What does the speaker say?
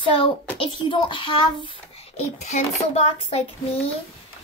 So if you don't have a pencil box like me,